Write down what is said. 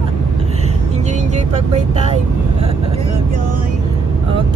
Enjoy, enjoy pag may time. Enjoy. Okay.